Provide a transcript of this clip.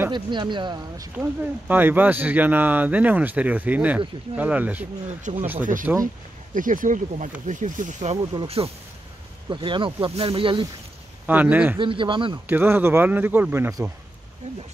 Πρέπει μία-μία να σηκώνεται. Α, οι βάσεις για να δεν έχουν στερεωθεί, ναι. Όχι, όχι, καλά λες. Τους έχουν αποθέσει εκεί. Έχει έρθει όλο το κομμάτι αυτό. Έχει έρθει και το στραβό, το λοξό. Το ακριανό που από την άλλη μεριά λείπει. Α, ναι. Δεν είναι και βαμμένο. Και εδώ θα το βάλουν, τι κόλπο είναι αυτό; Εντάξει.